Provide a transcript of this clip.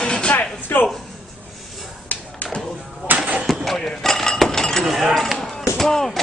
Tight, let's go. Oh yeah. Come on.